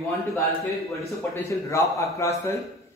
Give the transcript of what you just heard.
Want to calculate what is the potential drop across the